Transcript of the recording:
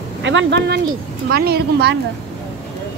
I want bun only. Bun இருக்கும் பாருங்க.